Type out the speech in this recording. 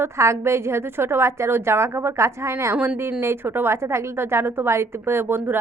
থাকবেই, যেহেতু ছোটো বাচ্চার ওর জামা কাপড় কাচা হয় না এমন দিন নেই। ছোটো বাচ্চা থাকলে তো জানো তো বাড়িতে বন্ধুরা।